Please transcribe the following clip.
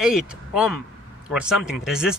8 ohm or something resistance.